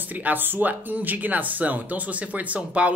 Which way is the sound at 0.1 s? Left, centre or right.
Right.